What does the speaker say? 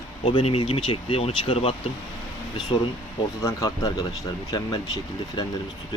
O benim ilgimi çekti. Onu çıkarıp attım. Ve sorun ortadan kalktı arkadaşlar. Mükemmel bir şekilde frenlerimiz tutuyor.